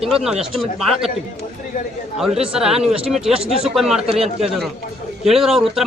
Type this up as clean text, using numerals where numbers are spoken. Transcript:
ತಿಂಗಳು ನಾವು ಎಸ್ಟಿಮೇಟ್ ಮಾಡಕತ್ತೀವಿ ಅಲ್ರಿ ಸರ, ನೀವು ಎಸ್ಟಿಮೇಟ್ ಎಷ್ಟು ದಿವ್ಸಕ್ಕೊಮ್ಮೆ ಮಾಡ್ತೀರಿ ಅಂತ ಕೇಳಿದ್ರು. ಅವ್ರು ಉತ್ತರ.